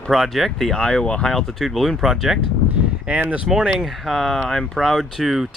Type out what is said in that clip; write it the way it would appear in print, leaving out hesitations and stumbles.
Project, the Iowa High Altitude Balloon Project. And this morning, I'm proud to